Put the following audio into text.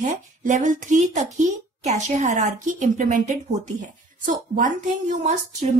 है, लेवल 3 तक ही cache hierarchy implemented होती है। So one thing you must